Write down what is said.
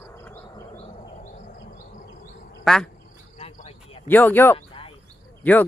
ไป โยกโยก โยก